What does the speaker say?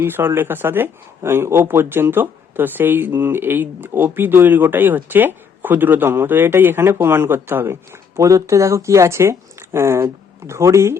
সরলরেখার সাথে ও পর্যন্ত। তো এই ওপি দৈর্ঘ্যটাই হচ্ছে ক্ষুদ্রতম। তো এটাই এখানে প্রমাণ করতে হবে। প্রদত্ত দেখো কি আছে, ধরি।